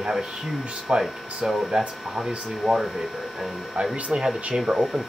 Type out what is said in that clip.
We have a huge spike, so that's obviously water vapor. And I recently had the chamber open.